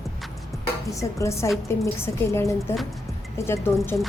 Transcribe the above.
हे सगळं साहित्य मिक्स केल्यानंतर त्याच्यात 2 चमचे.